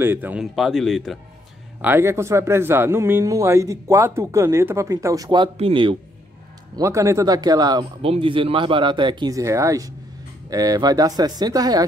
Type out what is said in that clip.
Letra, um par de letra. Aí o que é que você vai precisar? No mínimo aí de 4 canetas para pintar os 4 pneus. Uma caneta daquela, vamos dizer, mais barata é R$ 15, vai dar R$ 60.